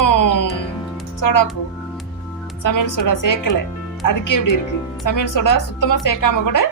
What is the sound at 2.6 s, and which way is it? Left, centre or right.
Speech, left.